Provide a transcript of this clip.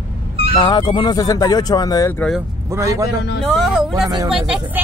Ajá, como unos 68 anda él, creo yo. ¿Vos me di cuánto? No, unos 56.